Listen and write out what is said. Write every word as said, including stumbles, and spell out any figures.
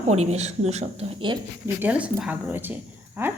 পরিবেশ দু সপ্তাহ, এর ডিটেলস ভাগ রয়েছে। আর।